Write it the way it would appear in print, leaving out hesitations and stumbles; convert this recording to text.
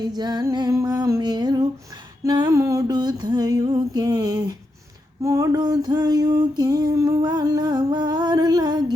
જાને મામેરું ના મોડું થયું કે, મોડું થયું કેમ વાલા, વાર લાગી.